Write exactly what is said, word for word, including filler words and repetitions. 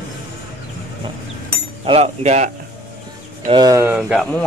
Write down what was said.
Kalau nggak eh, nggak muat.